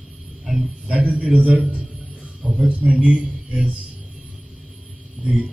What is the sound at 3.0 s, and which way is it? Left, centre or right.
Speech, right.